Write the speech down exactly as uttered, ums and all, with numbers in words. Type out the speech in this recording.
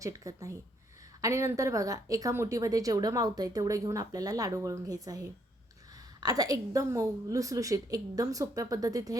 चिटकत नाही. आणि नंतर बघा, एका मुठीमध्ये जेवढं मावतं आहे तेवढं घेऊन आपल्याला लाडू वळून घ्यायचा आहे. आता एकदम मऊ लुसलुशीत एकदम सोप्या पद्धतीत हे.